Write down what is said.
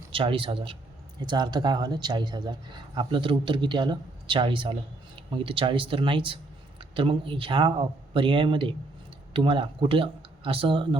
40,000. याचा अर्थ काय झालं? 40,000. आपलं तर उत्तर किती आलं? 40 आलं. मग इथं 40 तर नाहीच. तर मग ह्या पर्यायामध्ये तुम्हाला कुठं असं?